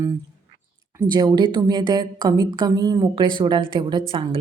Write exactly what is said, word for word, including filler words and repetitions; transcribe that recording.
जेवढे तुम्ही ते कमीत कमी मोकळे सोडाल तेवढं चांगलं.